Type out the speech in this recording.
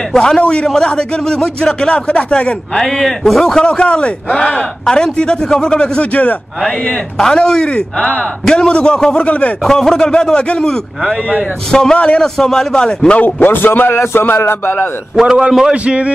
Waxaana uu yidhi madaxda Galmudug ma jira khilaaf ka dhex taagan. Wuxuu kaloo ka hadlay arrintii dadka Koonfur Galbeed ka soo jeeda. Waxaana uu yidhi Galmudug waa Koonfur Galbeed, Koonfur Galbeedna waa Galmudug, Soomaaliyana Soomaali baa leh. Naw war Somaliland Somaliland baa laadeer. War walmooshiidii.